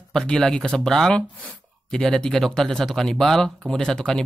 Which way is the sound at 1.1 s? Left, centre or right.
Left.